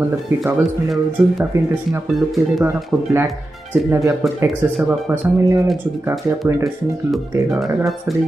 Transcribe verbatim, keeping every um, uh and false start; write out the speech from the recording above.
मतलब कि टॉगल्स मिलेगा, जो कि काफ़ी इंटरेस्टिंग आपको लुक दे देगा। और आपको ब्लैक जितना भी आपको टेक्स्ट है सब आपको ऐसा मिलने वाला है, जो कि काफ़ी आपको इंटरेस्टिंग लुक देगा। और अगर आप।